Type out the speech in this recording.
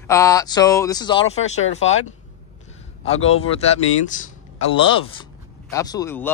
So this is AutoFair certified. I'll go over what that means. I love, absolutely love.